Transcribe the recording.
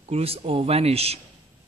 Glues or varnish.